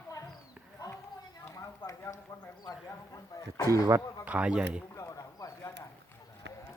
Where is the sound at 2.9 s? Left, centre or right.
Left.